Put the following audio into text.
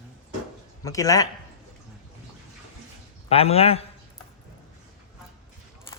มากินแล้ว ไปเมื่อ